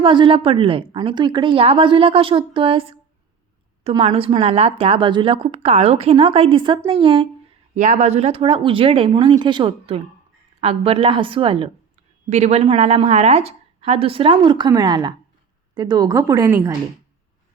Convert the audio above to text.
बाजूला पडलंय आणि तू इकडे या बाजूला का शोधतोयस? तो माणूस म्हणाला, त्या बाजूला खूप काळोख आहे ना, काही दिसत नाही आहे. या बाजूला थोडा उजेड आहे म्हणून इथे शोधतोय. अकबरला हसू आलं. बिरबल म्हणाला, महाराज, हा दुसरा मूर्ख मिळाला. ते दोघं पुढे निघाले.